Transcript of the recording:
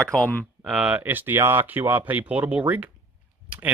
ICOM SDR QRP portable rig. And